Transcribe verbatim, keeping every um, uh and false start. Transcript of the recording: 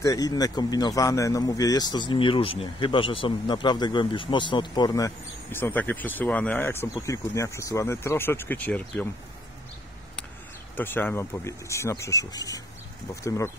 Te inne kombinowane, no mówię, jest to z nimi różnie. Chyba że są naprawdę gołębie już mocno odporne i są takie przesyłane, a jak są po kilku dniach przesyłane, troszeczkę cierpią. To chciałem wam powiedzieć na przyszłość, bo w tym roku